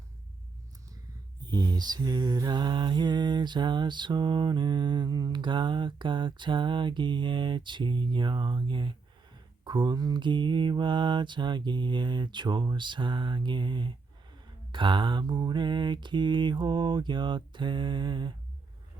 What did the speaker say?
이스라엘 자손은 각각 자기의 진영에 군기와 자기의 조상의 가문의 기호 곁에.